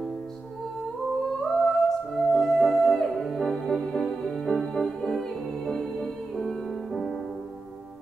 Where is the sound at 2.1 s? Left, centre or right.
Centre.